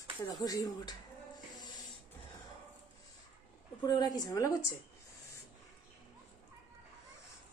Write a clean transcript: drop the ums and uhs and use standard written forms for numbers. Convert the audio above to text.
দেখো রিমোট। উপরে ওরা কি ঝামেলা করছে?